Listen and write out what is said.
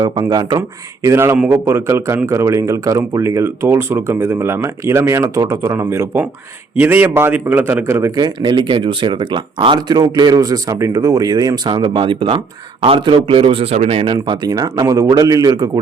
பங்காற்றும். இதனால் முகப்பொருட்கள், கண் கருவளையங்கள், கரும்புள்ளிகள், தோல் சுருக்கம் எதுவும் இல்லாமல் இளமையான தோற்றத்தோட நம்ம இருப்போம். இதய பாதிப்புகளை தடுக்கிறதுக்கு நெல்லிக்காய் ஜூஸ் எடுத்துக்கலாம். ஆர்த்திரோக்ளேரோசிஸ் அப்படின்றது ஒரு இதயம் சார்ந்த பாதிப்பு தான். ஆர்த்திரோக்ளேரோசிஸ் அப்படின்னா என்னன்னு பார்த்தீங்கன்னா, நமது உடலில் இருக்கக்கூடிய